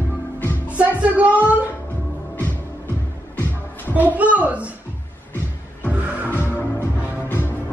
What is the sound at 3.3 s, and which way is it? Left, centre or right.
Music, left.